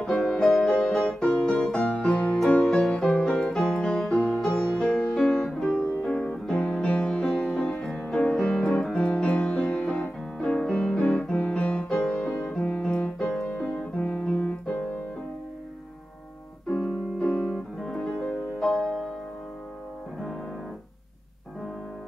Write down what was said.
(no speech)